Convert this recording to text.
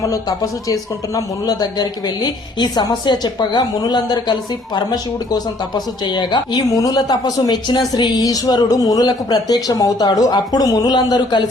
తపస్సు చేసుకుంటున్న మునుల దగ్గరికి వెళ్లి ఈ సమస్య చెప్పగా మునులందరూ కలిసి పరమశివుడి కోసం తపస్సు చేయగా ఈ మునుల తపస్సు మెచ్చిన శ్రీ ఈశ్వరుడు మునులకు ప్రత్యక్షమవుతాడు. అప్పుడు మునులందరూ కలిసి